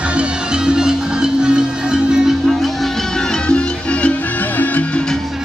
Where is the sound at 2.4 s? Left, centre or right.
Centre; by 5.0 s left.